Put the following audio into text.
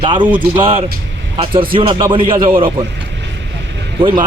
દારૂ, જુગાર, આ ચરસીઓના અડ્ડા બની ગયા છે ઓરા પર. કોઈ.